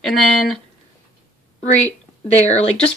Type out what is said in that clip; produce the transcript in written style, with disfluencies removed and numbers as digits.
And then right there, like just